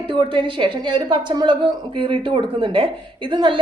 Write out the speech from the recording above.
ഇട്ട് കൊടുത്തതിന് ശേഷം ഞാൻ ഒരു പച്ചമുളക് കീറിയിട്ട് കൊടുക്കുന്നുണ്ട്. ഇത് നല്ല